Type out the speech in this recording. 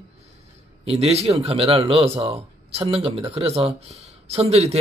이 내시경 카메라를 넣어서 찾는 겁니다. 그래서 선들이.